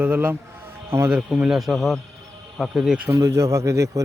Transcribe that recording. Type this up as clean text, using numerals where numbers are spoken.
ধরলাম আমাদের কুমিল্লা শহর, প্রাকৃতিক সৌন্দর্য, প্রাকৃতিক।